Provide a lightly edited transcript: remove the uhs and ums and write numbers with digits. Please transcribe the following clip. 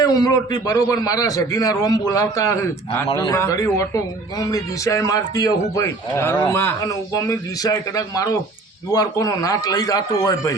ઉમરોટથી બરોબર મારા સધીના રોમ બોલાવતા હશે. ઘડી ઓટો ઉગમની દિશાએ મારતી હું ભાઈ. અને ઉગમની દિશાએ કદાચ મારો દ્વારકોનો નાથ લઈ જતો હોય ભાઈ.